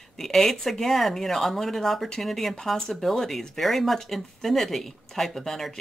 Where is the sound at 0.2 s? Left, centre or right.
Centre.